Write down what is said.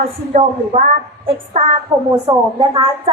ซินโดรมหรือว่า Extra Chromosome นะคะ